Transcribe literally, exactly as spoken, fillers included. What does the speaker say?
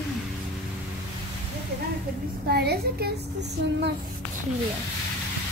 Parece que estos son más chiles.